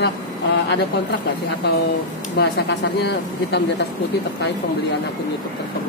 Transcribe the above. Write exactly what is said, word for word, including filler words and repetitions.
Uh, ada kontrak nggak sih atau bahasa kasarnya hitam di atas putih terkait pembelian akun YouTube tersebut?